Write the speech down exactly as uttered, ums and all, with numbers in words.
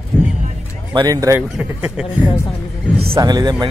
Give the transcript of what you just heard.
Marine drive, सांगलीचे.